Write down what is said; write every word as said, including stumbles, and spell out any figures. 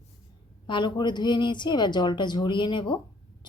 ভালো করে ধুয়ে নিয়েছি, এবার জলটা ঝরিয়ে নেব।